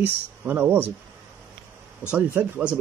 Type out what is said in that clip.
وأنا أواظب أصلي الفجر وأذهب.